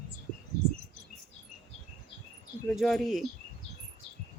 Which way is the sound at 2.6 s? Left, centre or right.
Centre.